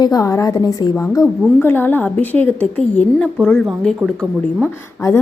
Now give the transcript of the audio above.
ஆராதனை செய்வாங்க. உங்களால் அபிஷேகத்துக்கு என்ன பொருள் வாங்கி கொடுக்க முடியுமோ அதை.